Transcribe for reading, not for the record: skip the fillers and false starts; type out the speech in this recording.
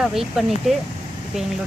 Wait பண்ணிவிட்டு இப்போ எங்களோட.